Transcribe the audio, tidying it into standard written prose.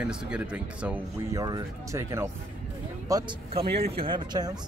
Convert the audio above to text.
Minutes to get a drink, so we are taking off. But come here if you have a chance.